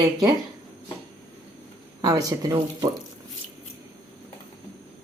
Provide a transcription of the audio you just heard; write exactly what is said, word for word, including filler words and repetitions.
ആവശ്യത്തിന് ഉപ്പ്.